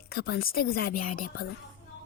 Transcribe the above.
Kapanışı da güzel bir yerde yapalım.